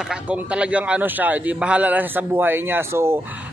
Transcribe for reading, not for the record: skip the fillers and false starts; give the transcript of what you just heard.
Kung talagang ano siya, di bahala na siya sa buhay niya. So,